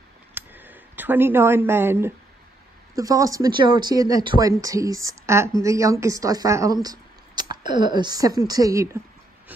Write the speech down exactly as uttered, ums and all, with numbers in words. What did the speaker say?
twenty-nine men, the vast majority in their twenties, and the youngest I found, uh, seventeen.